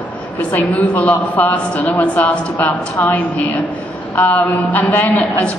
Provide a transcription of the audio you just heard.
because they move a lot faster. No one's asked about time here. And then as